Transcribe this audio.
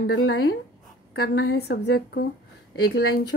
Underline करना है subject को। एक लाइन।